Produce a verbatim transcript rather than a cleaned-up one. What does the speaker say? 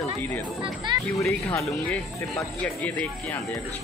जल्दी दे दो कि उरे ही खा लूँगे ते बाकी अग्गे देख के आंदे आ कुछ।